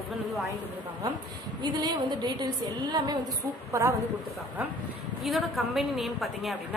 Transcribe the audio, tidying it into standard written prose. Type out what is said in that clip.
Husband வந்து வாங்கிட்டு வந்திருக்காங்க. இதுலேயே வந்து டீட்டெயில்ஸ் எல்லாமே வந்து சூப்பராக வந்து கொடுத்துருக்காங்க. இதோட கம்பெனி நேம் பார்த்தீங்க அப்படின்னா